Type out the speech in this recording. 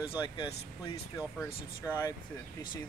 Like this, please feel free to subscribe to PC.